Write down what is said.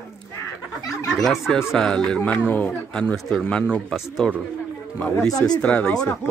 Gracias al hermano, a nuestro hermano pastor Mauricio Estrada y su esposa.